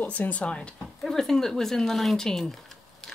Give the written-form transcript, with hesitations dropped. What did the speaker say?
What's inside? Everything that was in the 19.